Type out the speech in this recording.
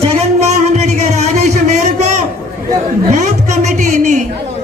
జగన్మోహన్ రెడ్డి గారి ఆదేశం మేరకు బూత్ కమిటీని.